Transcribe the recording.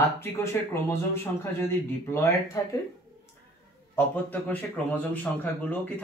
মাতৃকোষের chromosome সংখ্যা যদি diploid থাকে, অপত্য কোষে ক্রোমোজোম সংখ্যাগুলো কি?